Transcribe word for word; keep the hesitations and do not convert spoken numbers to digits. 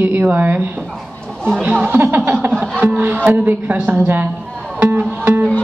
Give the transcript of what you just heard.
You are. I have a big crush on Jack.